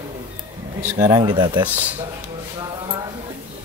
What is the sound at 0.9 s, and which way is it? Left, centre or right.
Speech, centre.